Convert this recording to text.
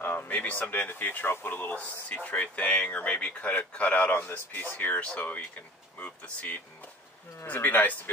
Maybe someday in the future I'll put a little seat tray thing, or maybe cut out on this piece here so you can move the seat. And it'd be nice to be